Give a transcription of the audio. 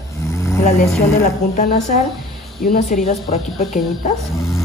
La lesión de la punta nasal y unas heridas por aquí pequeñitas.